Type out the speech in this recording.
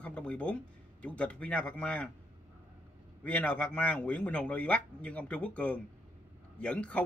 2014, Chủ tịch VN Pharma Nguyễn Minh Hùng đã bị bắt, nhưng ông Trương Quốc Cường vẫn không.